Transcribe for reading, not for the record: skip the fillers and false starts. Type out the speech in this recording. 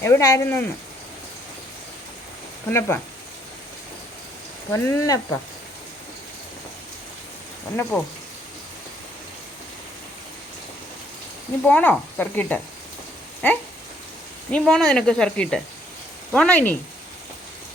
എവിടെ ആയിരുന്നെന്ന്? പൊന്നപ്പ, പൊന്നപ്പ, പൊന്നപ്പോ, നീ പോണോ സർക്കിട്ട്? ഏ, നീ പോണോ? നിനക്ക് സർക്കിട്ട് പോണോ ഇനി?